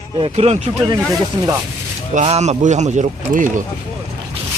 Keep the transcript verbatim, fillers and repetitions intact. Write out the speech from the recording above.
예, 그런 출조점이 되겠습니다. 와, 마 뭐야, 한번 열어, 뭐야 이거.